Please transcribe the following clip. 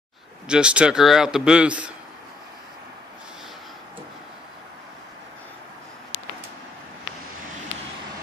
Just took her out the booth.